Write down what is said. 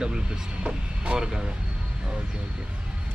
Double piston. பவருக்காக. Okay okay.